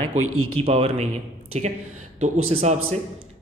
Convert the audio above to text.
है, कोई ई की पावर नहीं है, ठीक है। तो उस हिसाब से।